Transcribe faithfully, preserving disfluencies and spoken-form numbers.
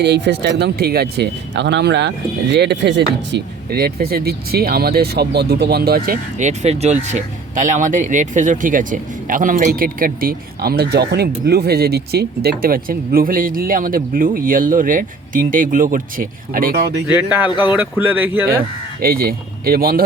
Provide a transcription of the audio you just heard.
এই ফেজটা একদম ঠিক আছে। এখন আমরা রেড ফেসে দিচ্ছি, রেড ফেসে দিচ্ছি, আমাদের সব ব- দুটো বন্ধ আছে, রেড ফেজ জ্বলছে, তাহলে আমাদের রেড ফেজও ঠিক আছে। এখন আমরা এই ক্রেডিট কার্ডটি আমরা যখনই ব্লু ফেজে দিচ্ছি, দেখতে পাচ্ছেন ব্লু ফেজে দিলে আমাদের blue, yellow, red তিনটেই গ্লো করছে। আর রেডটা হালকা করে খুলে দেখিয়ে দে। এই যে এই বন্ধ।